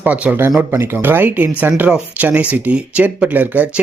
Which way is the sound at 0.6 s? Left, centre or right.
Right.